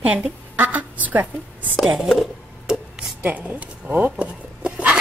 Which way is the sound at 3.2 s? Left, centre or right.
Right.